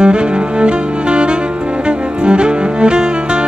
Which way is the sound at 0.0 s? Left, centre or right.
Right.